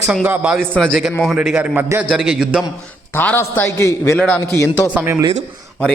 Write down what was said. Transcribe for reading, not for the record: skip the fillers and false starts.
భావిస్తున్న జగన్మోహన్ రెడ్డి గారి మధ్య జరిగే యుద్ధం తారాస్థాయికి వెళ్ళడానికి ఎంతో సమయం లేదు. మరి.